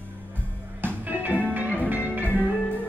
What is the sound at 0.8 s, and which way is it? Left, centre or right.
Music, right.